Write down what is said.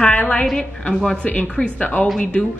Highlight it. I'm going to increase the Oh We Do.